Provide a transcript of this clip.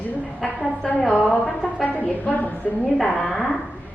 다 닦았어요. 반짝반짝 예뻐졌습니다.